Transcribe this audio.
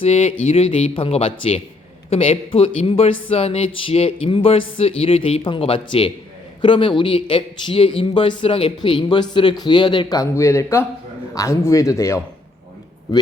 에 2를 대입한 거 맞지? 그럼 f inverse 안에 g의 inverse 2를 대입한 거 맞지? 그러면 우리 g의 inverse랑 f의 inverse를 구해야 될까, 안 구해야 될까? 안 구해도 돼요.